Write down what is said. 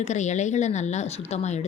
இருக்கிற இலைகளை நல்லா சுத்தமாக எடுத்து.